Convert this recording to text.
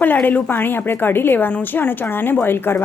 પલાળેલું પાણી આપણે કાઢી લેવાનું છે અને ચણાને બોઇલ કરવા.